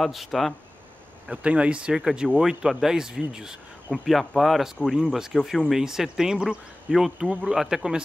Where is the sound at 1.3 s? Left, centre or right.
Right.